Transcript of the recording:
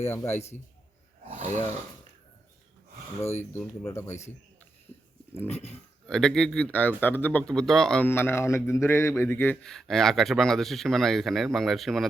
আমরা আইছি, আইয়া আমরা ওই ড্রোন ক্যামেরাটা পাইছি। এটা কি তাদের বক্তব্য তো মানে অনেকদিন ধরে এদিকে আকাশে বাংলাদেশের সীমানা, এখানে বাংলাদেশের সীমানা।